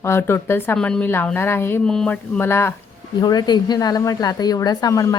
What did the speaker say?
Total सामान मी लावणार आहे. मग मला एवढं टेन्शन आलं, म्हटलं आता एवढं सामान.